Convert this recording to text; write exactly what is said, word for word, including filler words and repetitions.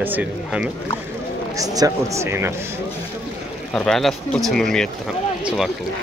سيدي محمد ستة وتسعين ألف، أربعة آلاف وثمنمية درهم، تبارك الله.